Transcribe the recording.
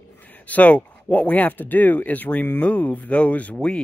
So what we have to do is remove those weeds.